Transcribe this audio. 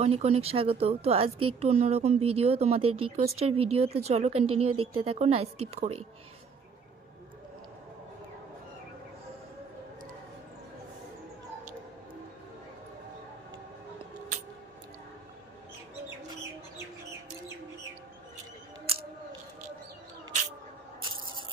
অনেক অনেক স্বাগত। তো আজকে একটু অন্যরকম ভিডিও, তোমাদের রিকোয়েস্টের ভিডিও। তো চলো কন্টিনিউ দেখতে থাকো, না স্কিপ করে।